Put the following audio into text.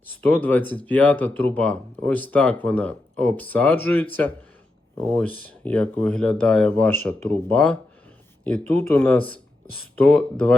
125 труба. Ось так вона обсаджується. Ось як виглядає ваша труба. І тут у нас 125.